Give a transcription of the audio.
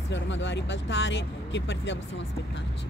La Roma doveva ribaltare, che partita possiamo aspettarci?